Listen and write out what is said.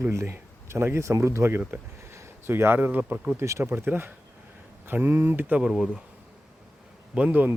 ಇಲ್ಲಿ ಚೆನ್ನಾಗಿ ಸಮೃದ್ಧವಾಗಿರುತ್ತೆ. ಸೊ ಯಾರ್ಯಾರೆಲ್ಲ ಪ್ರಕೃತಿ ಇಷ್ಟಪಡ್ತೀರಾ, ಖಂಡಿತ ಬರ್ಬೋದು. ಬಂದು ಒಂದು.